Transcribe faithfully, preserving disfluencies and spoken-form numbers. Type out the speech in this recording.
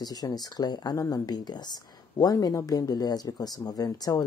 Constitution is clear and unambiguous. One may not blame the lawyers because some of them tell.